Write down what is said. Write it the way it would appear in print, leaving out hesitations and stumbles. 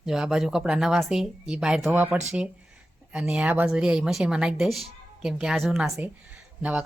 જો આ બાજુ કપડાં નવા છે એ બહાર ધોવા પડશે અને આ બાજુ રે એ મશીનમાં નાખી દઈશ, કેમ કે આ જૂના છે, નવા.